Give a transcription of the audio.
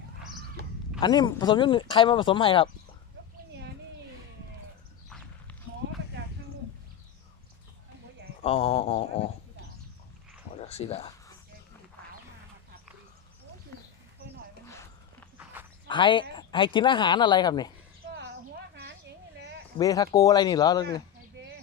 อันนี้ผสมยุ่นใครมาผสมให้ครับ แล้วกูเนี่ยนี่ หมอมาจากทางนู้น ทางบัวใหญ่ อ๋ออ๋ออ๋อ อ๋อจากซีดา ให้กินอาหารอะไรครับนี่ ก็หัวอาหารอย่างนี้แหละ เบทาโกอะไรนี่เหรอหรือไง ไอเบ